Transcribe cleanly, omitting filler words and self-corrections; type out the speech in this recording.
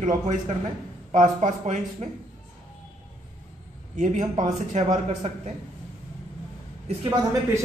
Clockwise करना है पास पास points में। ये भी हम 5 से 6 बार कर सकते हैं। इसके बाद हमें पेशेंट